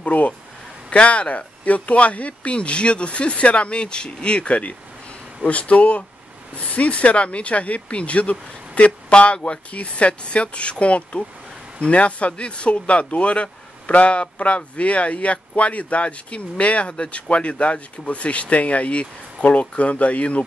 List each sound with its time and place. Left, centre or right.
0.0 s speech: left